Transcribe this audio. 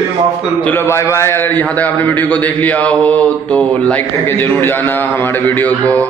चलो bye bye. अगर यहाँ तक आपने वीडियो को देख लिया हो तो लाइक करके जरूर जाना हमारे वीडियो को।